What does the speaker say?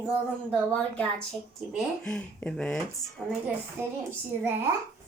Balon da var gerçek gibi. Evet. Onu göstereyim size.